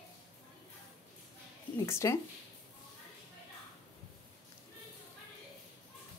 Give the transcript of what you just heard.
Next.